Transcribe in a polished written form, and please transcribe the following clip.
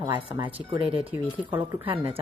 ถวายสมาชิกกู๊ดไอเดียทีวีที่เคารพทุกท่านนะเจ้า